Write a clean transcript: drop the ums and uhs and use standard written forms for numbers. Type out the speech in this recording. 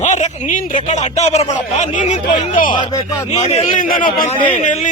ನೀನ್ ರೆಕಾರ್ಡ್ ಅಡ್ಡ ಬರಬೇಡಪ್ಪ, ನೀನ್ ನಿಂತ್ಕೋ ಹಿಂದು. ನೀನ್ ಎಲ್ಲಿಂದ ಬಂದ್, ನೀನ್ ಎಲ್ಲಿ?